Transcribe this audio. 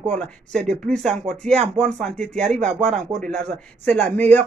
Encore là, c'est de plus encore. Tu es en bonne santé, tu arrives à avoir encore de l'argent. C'est la meilleure.